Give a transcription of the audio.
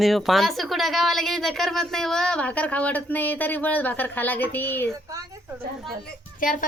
पान. सासू कुठं गावाला गेली तर करमत नाही व भाकर खाऊ वाटत नाही, तरी बळच भाकर खा लागती. चार.